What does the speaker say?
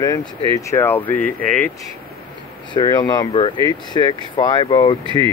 HLVH, serial number 8650T.